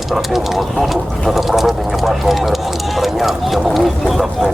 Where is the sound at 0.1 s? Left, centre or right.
Centre.